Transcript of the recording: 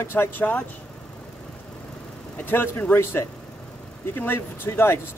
Take charge until it's been reset. You can leave it for 2 days. It's